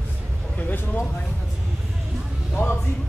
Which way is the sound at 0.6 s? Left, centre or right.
Left.